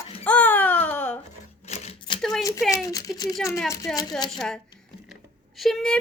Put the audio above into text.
Oo! Twin Fang bitince hamle yaptı arkadaşlar. Şimdi.